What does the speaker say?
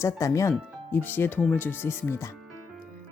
짰다면 입시에 도움을 줄 수 있습니다.